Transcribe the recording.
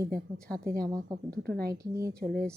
দেখো ছাতে জামা কাপড় দুটো নাইটি নিয়ে চলে।